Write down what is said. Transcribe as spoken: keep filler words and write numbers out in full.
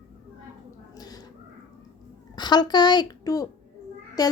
হালকা একটু তেল।